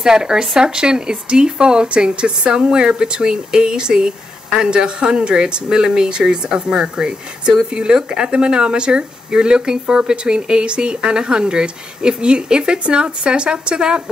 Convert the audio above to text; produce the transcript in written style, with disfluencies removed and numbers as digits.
That our suction is defaulting to somewhere between 80 and 100 millimeters of mercury. So if you look at the manometer, you're looking for between 80 and 100. If it's not set up to that,